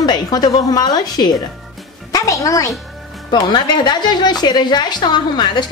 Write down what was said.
Bem, enquanto eu vou arrumar a lancheira. Tá bem, mamãe. Bom, na verdade as lancheiras já estão arrumadas, que